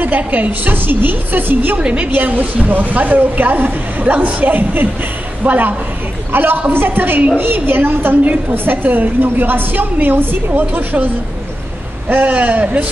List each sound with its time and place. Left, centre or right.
0.0 s a woman's voice: right
1.8 s a woman's voice: right
2.1 s a woman's voice: right
12.1 s a woman's voice: right